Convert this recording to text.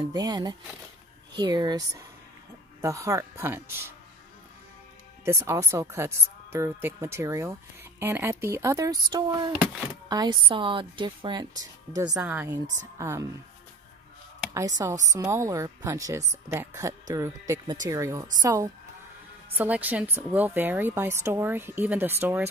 And then here's the heart punch. This also cuts through thick material. And at the other store, I saw different designs. I saw smaller punches that cut through thick material. So selections will vary by store. Even the stores.